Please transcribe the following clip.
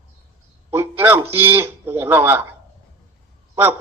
ผู้หญิงนำสี่ ว่าซั่นเราว่า มา